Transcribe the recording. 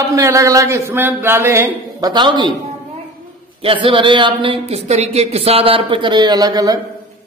आपने अलग अलग इसमें डाले हैं, बताओगी कैसे भरे आपने, किस तरीके, किस आधार पर करे अलग अलग?